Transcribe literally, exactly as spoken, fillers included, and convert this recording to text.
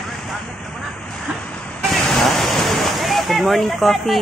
Good morning, coffee.